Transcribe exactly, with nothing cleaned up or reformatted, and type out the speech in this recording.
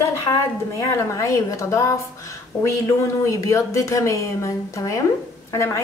لحد ما يعلى معايا ويتضاعف ولونه يبيض تماما. تمام. أنا معايا.